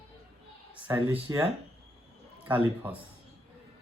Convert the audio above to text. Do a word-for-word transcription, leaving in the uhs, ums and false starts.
Silicea, Kali phos.